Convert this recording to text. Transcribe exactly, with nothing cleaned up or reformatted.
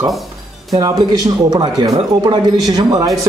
ഞാൻ application open ആക്കിയാണ്. Open ആക്കിയതിനു ശേഷം right.